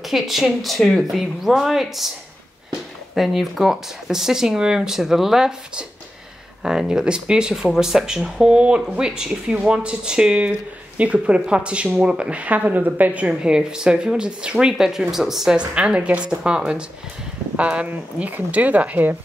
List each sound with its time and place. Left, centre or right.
0.0 s speech: centre
3.2 s speech: centre; by 19.1 s right